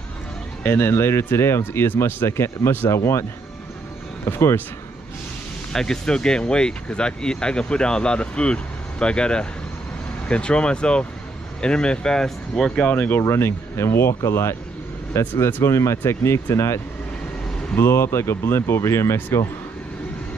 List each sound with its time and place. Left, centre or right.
0.7 s speech: left
5.7 s speech: centre
12.9 s speech: left
17.7 s speech: left